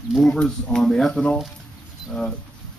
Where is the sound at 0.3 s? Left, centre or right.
Centre.